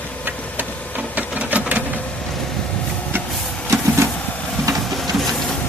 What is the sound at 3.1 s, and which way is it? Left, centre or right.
Printer, right.